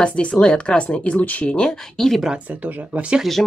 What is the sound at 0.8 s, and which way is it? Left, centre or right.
Speech, left.